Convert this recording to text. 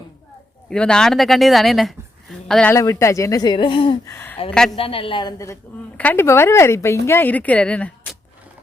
இது வந்து ஆனந்த கண்ணீர் தானே என்ன, அதனால விட்டாச்சு. என்ன செய்யறது? நல்லா இருந்திருக்கும். கண்டிப்பா வருவார். இப்ப இங்க இருக்கிறாரு என்ன.